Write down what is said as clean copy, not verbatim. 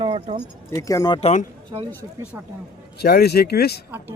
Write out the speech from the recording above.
91 58. 40 21 98. 40 21.